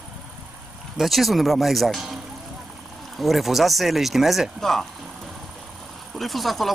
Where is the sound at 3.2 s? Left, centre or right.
Centre.